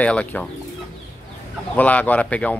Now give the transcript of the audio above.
Ela aqui, ó. Vou lá agora pegar um.